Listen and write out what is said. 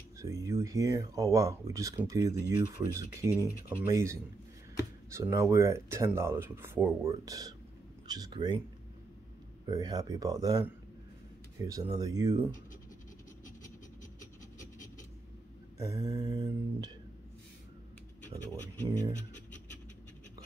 So U here. Oh wow, we just completed the U for zucchini. Amazing. So now we're at $10 with 4 words, which is great. Very happy about that. Here's another U. And another one here.